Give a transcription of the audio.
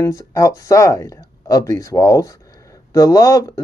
Outside of these walls, the love